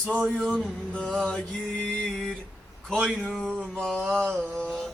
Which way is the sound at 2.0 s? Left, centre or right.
Centre.